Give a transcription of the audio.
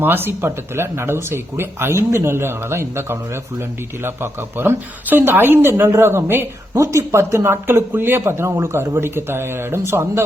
மாசிப்பட்டத்தில் நடவு செய்யக்கூடிய 5 நெல் ரகங்களை தான் இந்த காணொலியில ஃபுல் அண்ட் டீட்டெயிலாக பார்க்க போறோம். ஸோ இந்த 5 நெல் ரகமே 110 நாட்களுக்குள்ளேயே பார்த்தீங்கன்னா உங்களுக்கு அறுவடைக்கு தயாராகிடும். ஸோ அந்த